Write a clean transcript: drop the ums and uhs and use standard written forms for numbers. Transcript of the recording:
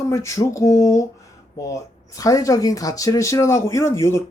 주고 뭐 사회적인 가치를 실현하고 이런 이유도.